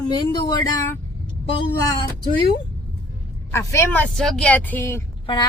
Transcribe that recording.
મેંદુ વડા, પૌવા જોયું, આ ફેમસ જગ્યાથી પણ.